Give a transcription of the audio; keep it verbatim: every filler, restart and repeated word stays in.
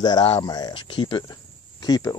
That eye mask. Keep it, keep it.